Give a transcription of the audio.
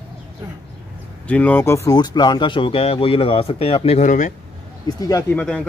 जिन लोगों को fruits plant का शौक़ है वो ये लगा सकते हैं अपने घरों में। इसकी क्या कीमत है अंकल?